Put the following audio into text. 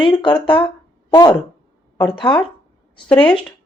શરીર કરતાં પર અર્થાત શ્રેષ્ઠ.